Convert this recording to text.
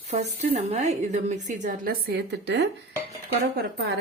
First நம்ம இதை mixie ஜாரில் சேர்த்துட்டு கொர கொரப்பாக.